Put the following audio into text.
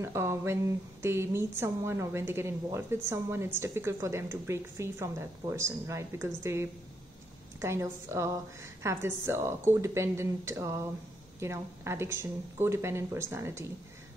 When they meet someone or when they get involved with someone, it's difficult for them to break free from that person, right? Because they kind of have this codependent, addiction, codependent personality.